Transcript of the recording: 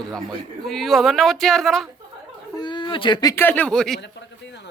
അയ്യോ, അതന്നെ ഒച്ചയായിരുന്നടാ. അയ്യോ, ചെവിക്കല്ല് പോയി.